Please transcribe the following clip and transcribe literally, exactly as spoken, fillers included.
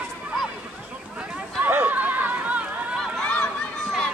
Hey!